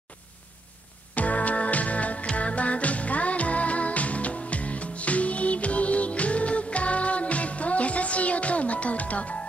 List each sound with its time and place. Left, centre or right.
1.1 s music: left